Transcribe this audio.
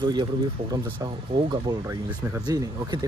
जो यहाँ पर भी प्रोग्राम जैसा होगा बोल रहा है इंग्लिश में जी नहीं। ओके।